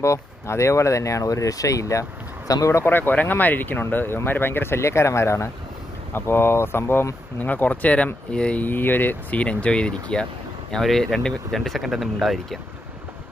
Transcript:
അതേപോലെ തന്നെയാണ്, ഒരു രക്ഷയില്ല. സംഭവം ഇവിടെ കുറേ കുരങ്ങന്മാരിരിക്കുന്നുണ്ട്. ഇവന്മാർ ഭയങ്കര ശല്യക്കാരന്മാരാണ്. അപ്പോൾ സംഭവം നിങ്ങൾ കുറച്ച് നേരം ഈ ഒരു സീൻ എൻജോയ് ചെയ്തിരിക്കുക. ഞാൻ ഒരു രണ്ട് സെക്കൻഡ് ഒന്നും മിണ്ടാതിരിക്കുക.